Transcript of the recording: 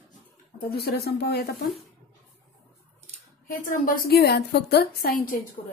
आता दुसरं सम पाहूयात आपण. हेच नंबर्स घेऊयात, फक्त साईन चेंज करूयात.